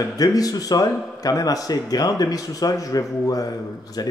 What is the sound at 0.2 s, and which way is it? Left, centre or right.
A man's voice, left.